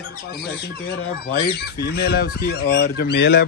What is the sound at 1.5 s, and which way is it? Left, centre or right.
Speech, left.